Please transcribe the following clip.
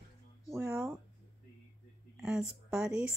Well, as Buddy